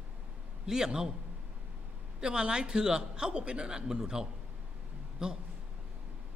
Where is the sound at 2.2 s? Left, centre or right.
Right.